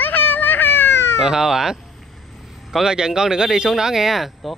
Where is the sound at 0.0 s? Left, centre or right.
Left.